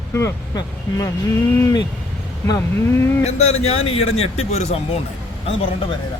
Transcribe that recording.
Mummy mummy. എന്തായാലും ഞാൻ ഈയിടെ ഞെട്ടിപ്പോയൊരു സംഭവം ഉണ്ടായി. അത് പറഞ്ഞിട്ട് വരാം.